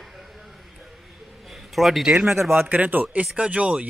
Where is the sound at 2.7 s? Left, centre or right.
Right.